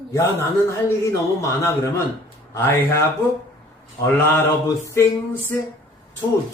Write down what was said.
야, 나는 할 일이 너무 많아. 그러면 I have a lot of things to.